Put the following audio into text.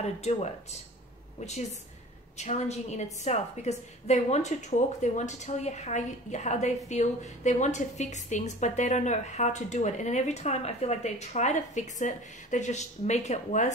To do it, which is challenging in itself, because they want to talk, they want to tell you how they feel, they want to fix things, but they don't know how to do it. And then every time I feel like they try to fix it, they just make it worse.